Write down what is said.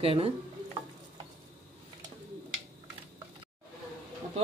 അപ്പോൾ.